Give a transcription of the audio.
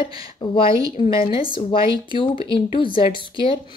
Y minus y cube into z square.